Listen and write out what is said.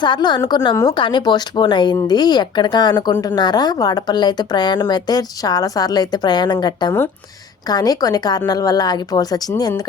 సార్లు అనుకున్నాము కానీ పోస్ట్ పోన్ అయ్యింది. ఎక్కడికా అనుకుంటున్నారా? వాడపల్లి అయితే ప్రయాణం అయితే చాలా సార్లు అయితే ప్రయాణం కట్టాము, కానీ కొన్ని కారణాల వల్ల ఆగిపోవాల్సి వచ్చింది. ఎందుకంటే.